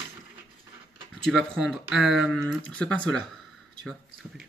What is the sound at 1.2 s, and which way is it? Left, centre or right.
Speech, centre.